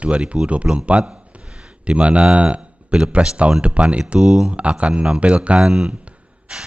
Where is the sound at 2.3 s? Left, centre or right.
Right.